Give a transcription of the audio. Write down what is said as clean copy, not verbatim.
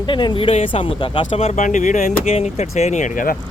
అంటే నేను వీడియో చేసి అమ్ముతా. కస్టమర్ బండి వీడియో ఎందుకు చేయనిస్తాడు, చేయనియాడు కదా.